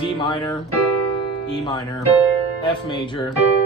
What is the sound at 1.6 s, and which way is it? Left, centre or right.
Speech, centre.